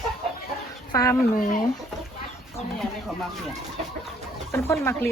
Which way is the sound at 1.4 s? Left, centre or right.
Left.